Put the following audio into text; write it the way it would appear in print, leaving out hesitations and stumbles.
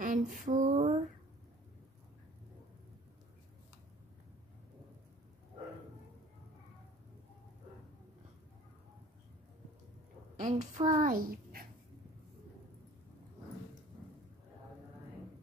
And 4. And 5.